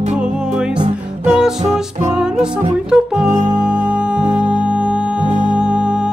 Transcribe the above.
Nossos planos são muito bons.